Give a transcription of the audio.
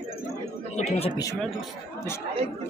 तो थोड़ा सा पीछे है दोस्त।